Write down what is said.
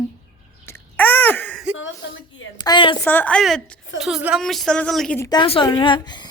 Salatalık yiyelim. Aynen, evet, tuzlanmış salatalık yedikten sonra.